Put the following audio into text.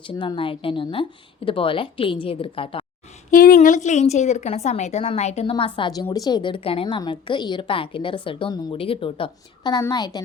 നന്നായിട്ട് തന്നെ ഒന്ന് ഇതുപോലെ ക്ലീൻ ചെയ്തെടുക്കാം കേട്ടോ. ഇനി നിങ്ങൾ ക്ലീൻ ചെയ്തെടുക്കുന്ന സമയത്ത് നന്നായിട്ടൊന്ന് മസാജും കൂടി ചെയ്തെടുക്കുകയാണെങ്കിൽ നമുക്ക് ഈ ഒരു പാക്കിന്റെ റിസൾട്ട് ഒന്നും കൂടി കിട്ടും കേട്ടോ. അപ്പോൾ നന്നായിട്ട് തന്നെ.